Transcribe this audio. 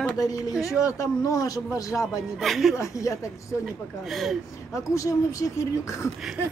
Подарили. Еще там много, чтобы вас жаба не давила. Я так все не показываю. А кушаем вообще херню какую-то.